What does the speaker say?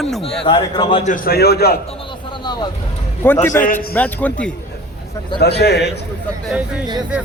कार्यक्रमाचे संयोजक. कोणती बॅच? बॅच कोणती? तसेच.